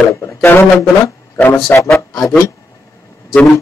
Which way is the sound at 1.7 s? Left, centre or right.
Left.